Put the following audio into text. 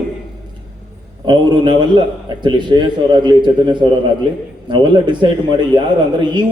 ಅವರು ನಾವೆಲ್ಲ ಆಕ್ಚುಲಿ ಶ್ರೇಯಸ್ ಅವರಾಗ್ಲಿ, ಚೈತನ್ಯ ಸರ್ ಅವರಾಗ್ಲಿ, ನಾವೆಲ್ಲ ಡಿಸೈಡ್ ಮಾಡಿ ಯಾರು ಅಂದ್ರೆ ಈ.